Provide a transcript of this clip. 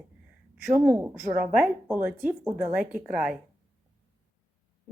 Чому журавель полетів у далекий край?